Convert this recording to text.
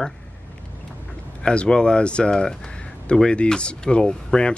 As well as the way these little ramps